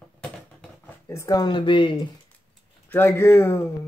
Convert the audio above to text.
It's going to be Dragoon.